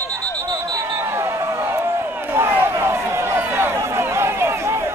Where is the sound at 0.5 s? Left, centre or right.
Right.